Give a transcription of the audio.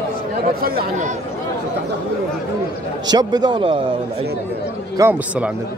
صلي على النبي. شاب ده ولا عجل؟ كم بالصلاة على النبي؟